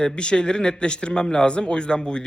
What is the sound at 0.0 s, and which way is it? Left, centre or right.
Speech, left.